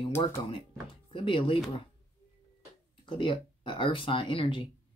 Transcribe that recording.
And work on it. Could be a Libra. Could be a earth sign energy.